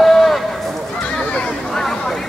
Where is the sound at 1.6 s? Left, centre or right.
Centre.